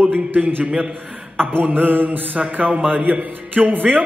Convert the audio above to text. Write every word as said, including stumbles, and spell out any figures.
Entendimento, a bonança, a calmaria, que o vento